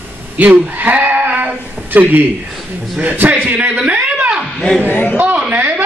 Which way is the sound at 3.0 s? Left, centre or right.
Right.